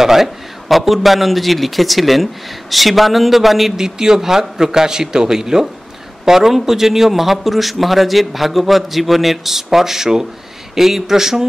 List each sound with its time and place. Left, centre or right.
0.0 s a man's voice: centre
0.7 s a man's voice: centre
3.7 s a man's voice: right